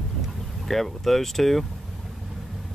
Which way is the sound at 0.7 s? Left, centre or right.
Centre.